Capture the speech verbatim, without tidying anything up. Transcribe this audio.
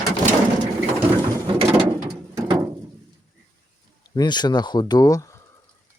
Він ще на ходу.